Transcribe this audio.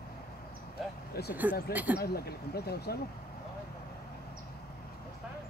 Esa que está enfrente no es la que le compraste a Gonzalo. No, esta no. ¿No está?